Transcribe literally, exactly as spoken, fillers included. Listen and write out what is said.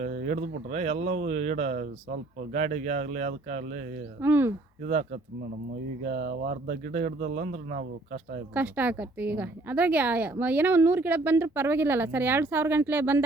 ಹಿಡ್ದು ಬಿಟ್ರೆ ಎಲ್ಲವೂ ಗಿಡ ಸ್ವಲ್ಪ ಗಾಡಿಗೆ ಆಗಲಿ ಅದಕ್ಕಾಗಲಿ ಹ್ಞೂ ಇದಾಕತ್ ಮೇಡಮ್. ಈಗ ಅರ್ಧ ಗಿಡ ಹಿಡ್ದಲ್ಲ ಅಂದ್ರೆ ನಾವು ಕಷ್ಟ ಆಯ್ತು. ಕಷ್ಟ ಆಕತ್ತೆ ಈಗ. ಅದ್ರಾಗ ಯಾ- ಏನೋ ಒಂದು ನೂರು ಗಿಡ ಬಂದ್ರೆ ಪರವಾಗಿಲ್ಲಲ್ಲ ಸರ್, ಎರಡು ಸಾವಿರ ಗಂಟ್ಲೆ ಬಂದ.